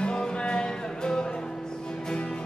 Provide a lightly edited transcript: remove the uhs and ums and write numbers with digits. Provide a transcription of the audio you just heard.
Oh, may the ruins.